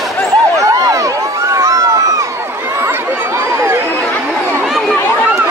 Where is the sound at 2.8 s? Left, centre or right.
Right.